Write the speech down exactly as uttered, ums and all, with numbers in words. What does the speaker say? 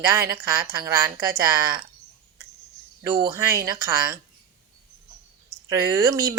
ได้นะคะ ทางร้านก็จะ ดูให้นะคะ หรือมี